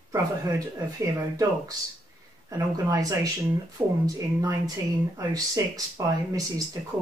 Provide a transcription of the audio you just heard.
Brotherhood of Hero Dogs, an organisation formed in 1906 by Mrs.